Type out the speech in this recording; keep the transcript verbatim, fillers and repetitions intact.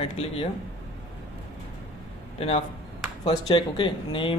Right click here. Then I first check, okay, name.